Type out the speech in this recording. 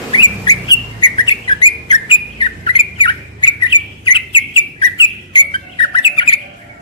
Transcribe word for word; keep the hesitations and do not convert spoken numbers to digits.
(no speech)